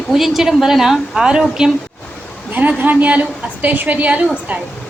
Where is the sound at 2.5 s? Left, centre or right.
Right.